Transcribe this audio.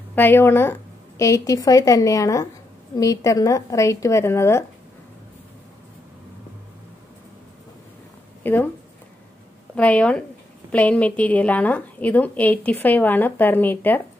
Rayon 85 തന്നെയാണ് മീറ്ററിന് rate വരുന്നത്. ഇതും റയോൺ പ്ലെയിൻ മെറ്റീരിയലാണ്. ഇതും 85 ആണ് പെർ മീറ്റർ.